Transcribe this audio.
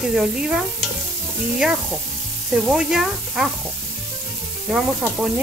De oliva y ajo, cebolla, ajo. Le vamos a poner.